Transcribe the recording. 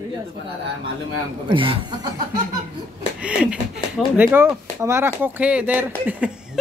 मालूम है हमको बेटा। देखो, हमारा कोक है इधर।